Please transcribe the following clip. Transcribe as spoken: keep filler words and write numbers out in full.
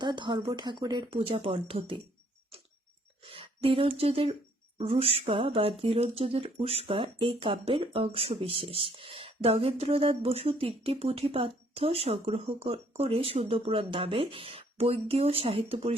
ধর্ম ঠাকুরের পূজা পদ্ধতি। নিরঞ্জনের রুষ্মা বা নিরঞ্জনের উষ্মা এই কাব্যের অংশবিশেষ। নগেন্দ্রনাথ বসু তিনটি পুঁথিপাঠ্য সংগ্রহ করে শূন্যপুরাণ নামে বঙ্গীয় সাহিত্য।